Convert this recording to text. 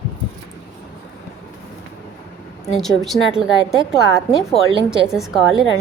నేను చూపించినట్లుగా అయితే క్లాత్ని ఫోల్డింగ్ చేసేసుకోవాలి.